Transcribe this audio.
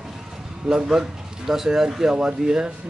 लगभग 10,000 की आबादी है।